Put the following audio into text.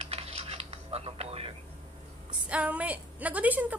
Ano po yun? Nag-audition ka.